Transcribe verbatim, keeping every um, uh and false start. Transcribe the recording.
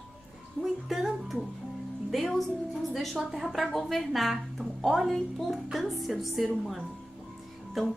No entanto, Deus nos deixou a terra para governar. Então, olha a importância do ser humano. Então,